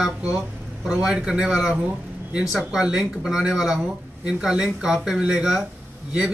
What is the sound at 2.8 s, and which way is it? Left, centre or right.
Speech, centre.